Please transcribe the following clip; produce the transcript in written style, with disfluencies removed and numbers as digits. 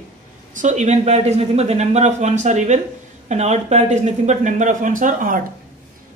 So even parity is nothing but the number of ones are even, and odd parity is nothing but number of ones are odd.